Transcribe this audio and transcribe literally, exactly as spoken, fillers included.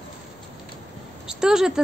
Что же это?